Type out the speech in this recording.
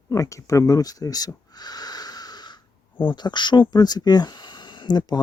Ну, які приберуть, та і все. О, так що, в принципі, непогано.